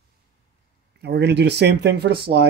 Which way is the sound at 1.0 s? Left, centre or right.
Right.